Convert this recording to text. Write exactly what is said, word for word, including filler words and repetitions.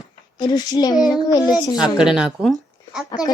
యెరూషలేమునకు వెళ్ళుచున్నాను. అక్కడ నాకు అక్కడ.